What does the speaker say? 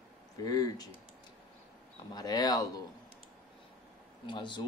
Verde, amarelo, um azul.